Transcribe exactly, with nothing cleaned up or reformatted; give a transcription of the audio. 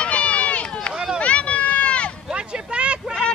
Watch your back, Rob.